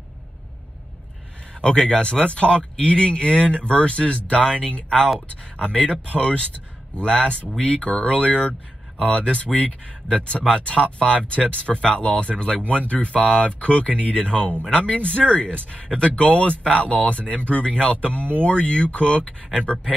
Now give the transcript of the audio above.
Okay, guys, so let's talk eating in versus dining out. I made a post last week or earlier this week that's my top 5 tips for fat loss, and it was like 1 through 5, cook and eat at home. And I'm being serious. If the goal is fat loss and improving health, the more you cook and prepare